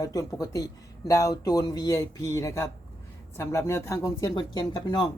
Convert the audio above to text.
าวโจนปกติ ดาวโจน VIP นะครับ สำหรับแนวทางของเซียนขอนแก่นครับพี่น้อง